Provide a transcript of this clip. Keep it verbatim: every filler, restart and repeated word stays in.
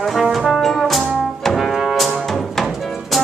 (no speech)